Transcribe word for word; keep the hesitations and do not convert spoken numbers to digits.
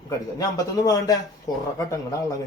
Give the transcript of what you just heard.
കടിക്കാം. ഞാൻ അമ്പത്തൊന്ന് വേണ്ടേ? കുറക്കട്ടെ അങ്ങടെ അളവ്.